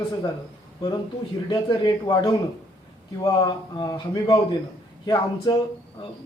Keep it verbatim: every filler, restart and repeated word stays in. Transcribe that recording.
कसं झालं, परंतु हिरड्याचं रेट वाढवणं किंवा अ, हमीभाव देणं हे आमचं अ,